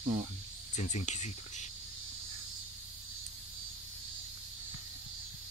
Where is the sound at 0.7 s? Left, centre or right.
Left.